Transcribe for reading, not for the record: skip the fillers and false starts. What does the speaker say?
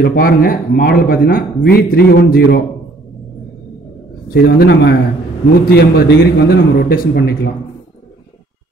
இதில் பாருங்கள், மாடல் பார்த்தீங்கன்னா V310. So இது வந்து நம்ம 180 டிகிரிக்கு வந்து நம்ம ரொட்டேஷன் பண்ணிக்கலாம்.